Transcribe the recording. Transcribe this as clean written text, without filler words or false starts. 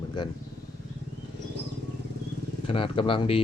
มือนกัน ขนาดกำลังดี